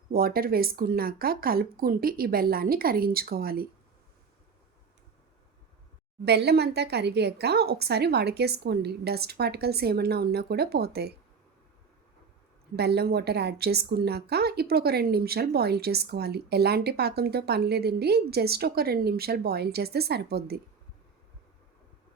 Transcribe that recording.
Water వేసుకున్నాక కలుపుకుంటూ ఈ బెల్లాన్ని కరిగించుకోవాలి. బెల్లం అంతా కరిగాక ఒకసారి వడకేసుకోండి. డస్ట్ పార్టికల్స్ ఏమన్నా ఉన్నా కూడా పోతాయి. బెల్లం వాటర్ యాడ్ చేసుకున్నాక ఇప్పుడు ఒక 2 నిమిషాలు బాయిల్ చేసుకోవాలి. ఎలాంటి పాకంతో పని లేదండి, జస్ట్ ఒక 2 నిమిషాలు బాయిల్ చేస్తే సరిపోద్ది.